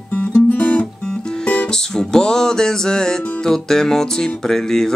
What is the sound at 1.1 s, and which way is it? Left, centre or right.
Music, centre.